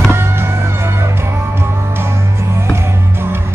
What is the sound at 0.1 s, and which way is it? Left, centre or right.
Music, right.